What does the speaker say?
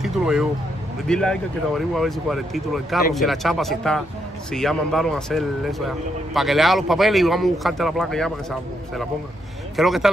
Título llegó. Dile a Edgar que te averigüe a ver si cuál es el título del carro, si la chapa, si está, si ya mandaron a hacer eso ya. Para que le haga los papeles y vamos a buscarte la placa ya para que se la ponga. Creo que está.